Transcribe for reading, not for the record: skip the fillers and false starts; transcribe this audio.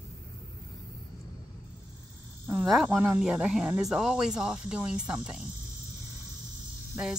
And that one, on the other hand, is always off doing something. There's